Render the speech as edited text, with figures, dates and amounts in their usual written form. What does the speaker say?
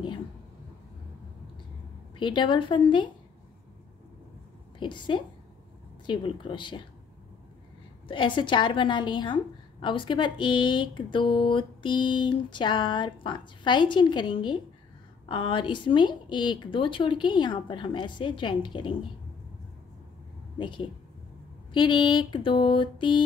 हम, फिर डबल फंदे, फिर से ट्रिपल क्रोशिया। तो ऐसे 4 बना लिए हम। अब उसके बाद 1 2 3 4 5 5 चेन करेंगे और इसमें 1 2 छोड़ के यहाँ पर हम ऐसे ज्वाइंट करेंगे। देखिए फिर 1 2 3।